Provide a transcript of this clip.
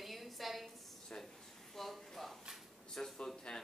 Menu settings. Settings. Float 12. It says float 10.